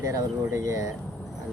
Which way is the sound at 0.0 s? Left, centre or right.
Right.